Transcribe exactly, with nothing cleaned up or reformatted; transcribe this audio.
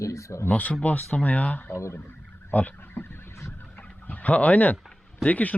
Nasıl bastı ama ya? Alırım. Al. Ha aynen. De ki şunu.